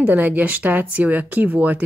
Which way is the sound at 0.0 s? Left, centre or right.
Right.